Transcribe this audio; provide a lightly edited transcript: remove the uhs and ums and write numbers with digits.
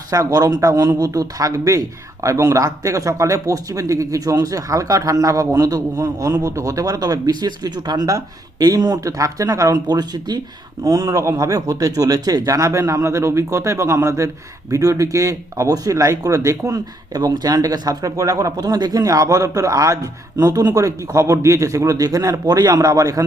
গরমটা অনুভূত থাকবে এবং রাত থেকে সকালে পশ্চিমের দিকে কিছু অংশে হালকা ঠান্ডা ভাব অনুভূত হতে পারে। তবে বিশেষ কিছু ঠান্ডা এই মুহূর্তে থাকছে না, কারণ পরিস্থিতি অন্যরকমভাবে হতে চলেছে। জানাবেন আপনাদের অভিজ্ঞতা এবং আমাদের ভিডিওটিকে অবশ্যই লাইক করে দেখুন এবং চ্যানেলটিকে সাবস্ক্রাইব করে রাখুন। আর প্রথমে দেখে নিই আবহাওয়া দপ্তর আজ নতুন করে কি খবর দিয়েছে, সেগুলো দেখে নেওয়ার পরেই আমরা আবার এখান।